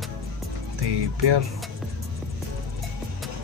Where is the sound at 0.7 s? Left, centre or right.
Right.